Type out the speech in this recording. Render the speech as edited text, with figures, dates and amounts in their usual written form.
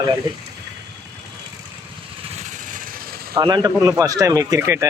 అనంతపూర్లో first time ఈ cricket.